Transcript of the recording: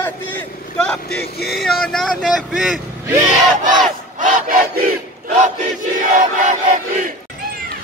Το πτυχίο να ανεβεί! Η ΕΠΑΣ απαιτεί το πτυχίο να ανεβεί!